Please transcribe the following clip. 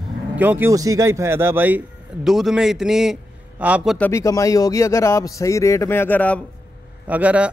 क्योंकि उसी का ही फ़ायदा भाई। दूध में इतनी आपको तभी कमाई होगी अगर आप सही रेट में, अगर